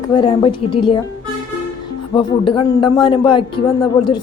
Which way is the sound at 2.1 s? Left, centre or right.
Centre.